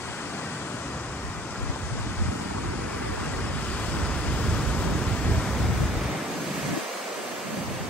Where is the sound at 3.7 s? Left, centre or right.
Centre.